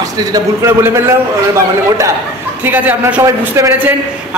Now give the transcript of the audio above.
যেটা ভুল করে বলে ফেললাম, ওর বাবা মোটা। ঠিক আছে, আপনারা সবাই বুঝতে পেরেছেন।